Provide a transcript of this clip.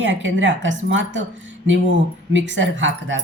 ಯಾಕೆಂದರೆ ಅಕಸ್ಮಾತ್ ನೀವು ಮಿಕ್ಸರ್ಗೆ ಹಾಕಿದಾಗ.